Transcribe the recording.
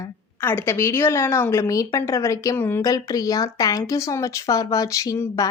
அடுத்த வீடியோவில் நான் உங்களை மீட் பண்ணுற வரைக்கும் உங்கள் Priya. Thank you so much for வாட்சிங்.